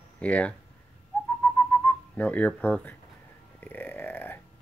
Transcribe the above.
Yeah. No ear perk. Yeah.